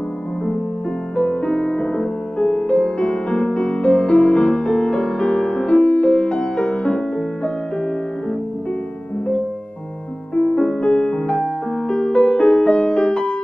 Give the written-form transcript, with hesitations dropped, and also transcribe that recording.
(no speech)